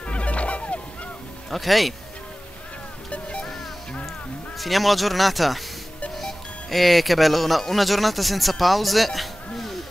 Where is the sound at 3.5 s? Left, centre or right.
Centre.